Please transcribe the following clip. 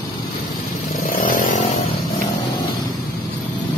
(no speech)